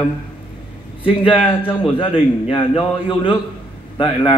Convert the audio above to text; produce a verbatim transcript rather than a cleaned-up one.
Sinh ra trong một gia đình nhà nho yêu nước tại làng.